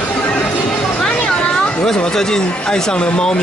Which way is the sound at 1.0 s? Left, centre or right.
Left.